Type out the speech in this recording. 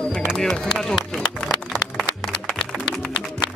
Venga, Nieves, venga tú otro.